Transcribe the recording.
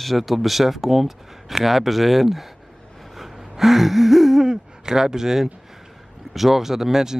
Tot besef komt, grijpen ze in. Grijpen ze in. Zorgen ze dat de mensen